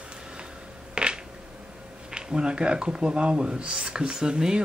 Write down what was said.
When I get a couple of hours, because they're nearly